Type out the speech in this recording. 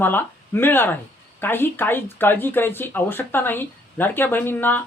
तुम्हाला मिळणार आहे. काही काही काळजी करायची आवश्यकता नाही. लाडक्या बहिणींना.